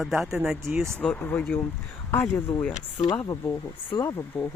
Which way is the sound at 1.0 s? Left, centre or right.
Left.